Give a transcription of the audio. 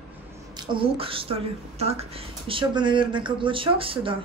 Лук, что ли? Так. Еще бы, наверное, каблучок сюда.